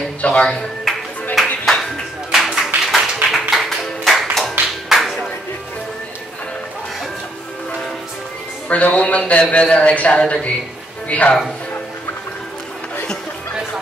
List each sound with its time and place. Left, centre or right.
0.2 s speech: centre
0.9 s music: centre
8.6 s speech: left